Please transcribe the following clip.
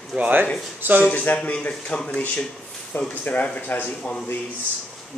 Right? Okay. So does that mean that companies should focus their advertising on these?